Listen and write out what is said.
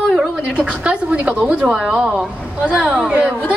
여러분 이렇게 가까이서 보니까 너무 좋아요. 맞아요. 네, 무대.